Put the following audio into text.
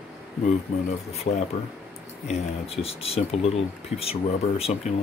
Movement of the flapper, and it's just a simple little piece of rubber or something.